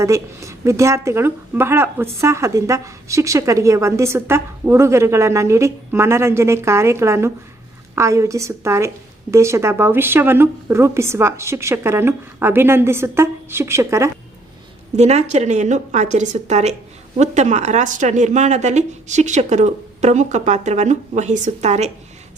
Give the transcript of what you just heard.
ವಿದ್ಯಾರ್ಥಿಗಳು ಬಹಳ ಉತ್ಸಾಹದಿಂದ ಶಿಕ್ಷಕರಿಗೆ ವಂದಿಸುತ್ತಾ ಉಡುಗೊರೆಗಳನ್ನು ನೀಡಿ ಮನರಂಜನೆ ಕಾರ್ಯಗಳನ್ನು ಆಯೋಜಿಸುತ್ತಾರೆ. ದೇಶದ ಭವಿಷ್ಯವನ್ನು ರೂಪಿಸುವ ಶಿಕ್ಷಕರನ್ನು ಅಭಿನಂದಿಸುತ್ತಾ ಶಿಕ್ಷಕರ ದಿನಾಚರಣೆಯನ್ನು ಆಚರಿಸುತ್ತಾರೆ. ಉತ್ತಮ ರಾಷ್ಟ್ರ ನಿರ್ಮಾಣದಲ್ಲಿ ಶಿಕ್ಷಕರು ಪ್ರಮುಖ ಪಾತ್ರವನ್ನು ವಹಿಸುತ್ತಾರೆ.